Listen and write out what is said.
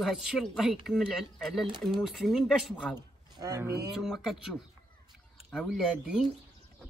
هادشي الله يكمل على المسلمين باش بغاو. امين. نتوما كتشوف اولادي.